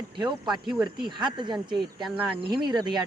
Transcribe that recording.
ठेव पाठीवरती हात ज्यांचे, त्यांना नेहमी हृदयात.